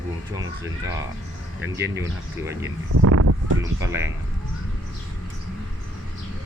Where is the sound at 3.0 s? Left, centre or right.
Right.